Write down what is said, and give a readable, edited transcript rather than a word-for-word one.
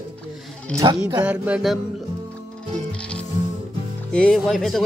निधारमा नाम। ए, वाइफाई त।